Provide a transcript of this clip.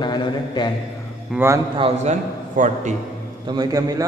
9 और 1 10, 1040। तो हमें क्या मिला?